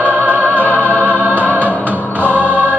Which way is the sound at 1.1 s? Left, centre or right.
Right.